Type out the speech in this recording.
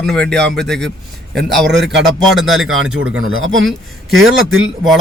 വേണ്ടി ആകുമ്പോഴത്തേക്ക് അവരുടെ ഒരു കടപ്പാട് എന്തായാലും കാണിച്ചു കൊടുക്കണമല്ലോ. അപ്പം കേരളത്തിൽ